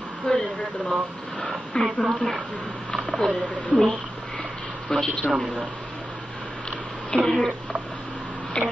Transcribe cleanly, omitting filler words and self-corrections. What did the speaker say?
Who did it hurt the most? My brother. Who did it hurt the Me. Why don't you tell me that? It hurt.